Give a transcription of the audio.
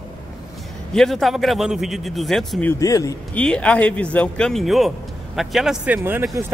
E eu estava gravando o vídeo de 200 mil dele e a revisão caminhou naquela semana que eu estava.